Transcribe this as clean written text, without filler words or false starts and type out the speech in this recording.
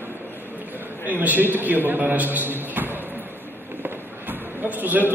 Имаше и такива папарашки снимки. Общо взето.